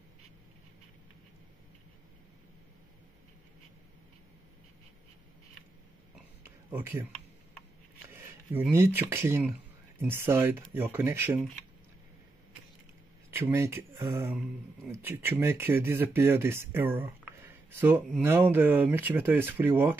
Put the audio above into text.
Okay, you need to clean inside your connection to make disappear this error. So now the multimeter is fully work.